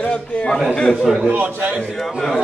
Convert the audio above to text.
My bad, Jeff. Sorry.